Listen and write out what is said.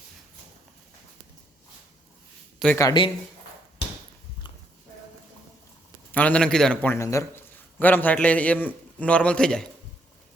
તો એ કાઢીને આની અંદર નાખી દેવાનું પાણીની અંદર. ગરમ થાય એટલે એ નોર્મલ થઈ જાય.